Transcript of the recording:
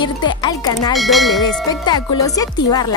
Al canal W Espectáculos y activar la